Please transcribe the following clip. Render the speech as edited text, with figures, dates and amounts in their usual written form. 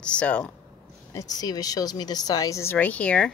So let's see if it shows me the sizes right here.